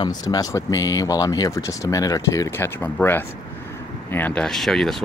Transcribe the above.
Comes to mess with me while I'm here for just a minute or two to catch my breath and show you this.